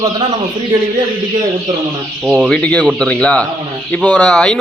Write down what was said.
பார்த்தோன்னா நம்ம ஃப்ரீ டெலிவரியாக வீட்டுக்கே கொடுத்துறோம்ண்ணே. ஓ, வீட்டுக்கே கொடுத்துட்றீங்களா? ஆமாண்ணே. இப்போ ஒரு 500.